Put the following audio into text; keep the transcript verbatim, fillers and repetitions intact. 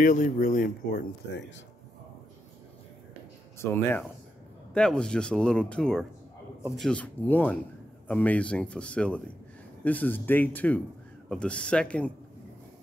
Really, really important things. So now, that was just a little tour of just one amazing facility. This is day two of the second.